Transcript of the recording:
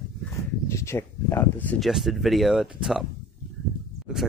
Just check out the suggested video at the top. Looks like